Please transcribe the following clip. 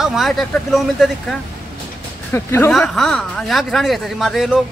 वहाँ tractor kilo मिलते दिखे किलो। हाँ, यहाँ किसान कैसे मार रहे लोग।